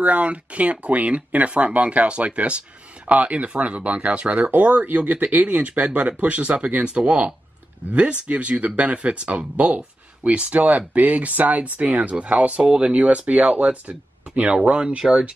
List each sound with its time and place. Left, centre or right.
0.0 s speech: right
4.5 s speech: right